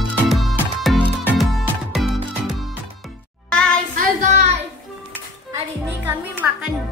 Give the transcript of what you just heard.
Guys, hai guys. Hari ini kami makan.